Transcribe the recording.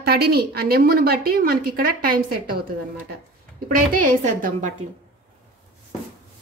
తడిని, ఆ నెమ్మును బట్టి మనకి ఇక్కడ టైం సెట్ అవుతుంది అనమాట. ఇప్పుడైతే వేసేద్దాం బట్టలు.